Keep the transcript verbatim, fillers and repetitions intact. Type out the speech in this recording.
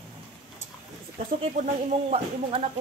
Kasuki pod nang imong imong anak.